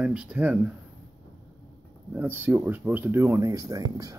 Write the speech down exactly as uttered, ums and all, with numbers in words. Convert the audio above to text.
Times ten. Let's see what we're supposed to do on these things.